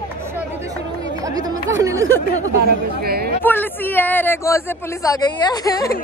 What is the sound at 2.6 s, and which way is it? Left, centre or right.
Speech, right.